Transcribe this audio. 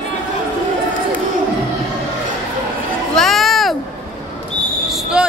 Лев! Стой!